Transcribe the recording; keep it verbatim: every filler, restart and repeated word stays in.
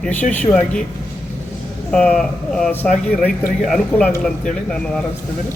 ಯಶಸ್ವಿಯಾಗಿ ಆ, ಆ, ಸಾಗಿ ರೈತರಿಗೆ ಅನುಕೂಲ ಆಗಲ್ಲ ಅಂತೇಳಿ ನಾನು ಹಾರೈಸ್ತಿದ್ದೇನೆ.